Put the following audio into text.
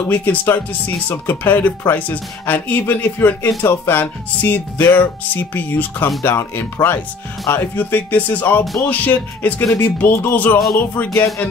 We can start to see some competitive prices, and even if you're an Intel fan, see their CPUs come down in price. If you think this is all bullshit, it's going to be Bulldozer all over again, and